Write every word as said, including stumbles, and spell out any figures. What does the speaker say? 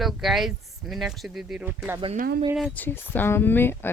Hello guys, Meenakshi દીદી રોટલા બનાવવા માંડ્યા છે સામે.